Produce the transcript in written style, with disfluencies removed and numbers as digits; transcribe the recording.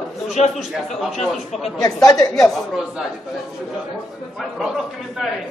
Участвуешь пока. Нет, кстати, нет. Вопрос сзади, подожди. Вопрос, комментарий.